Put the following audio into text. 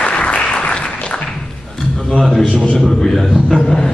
Perdonatemi, sono sempre qui.